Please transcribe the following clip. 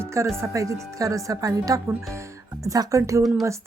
जितका रस्सा पाहिजे तितका रस्सा पाणी टाकून झाकण ठेवून मस्त.